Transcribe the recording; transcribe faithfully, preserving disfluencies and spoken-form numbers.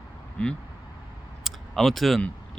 음? 아무튼.